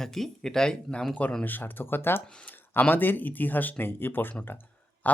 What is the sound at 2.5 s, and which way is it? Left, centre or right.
Speech, left.